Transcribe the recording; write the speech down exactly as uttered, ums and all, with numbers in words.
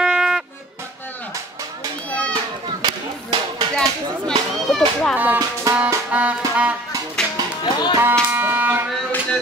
Photographer.